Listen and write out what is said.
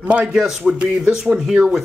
My guess would be this one here with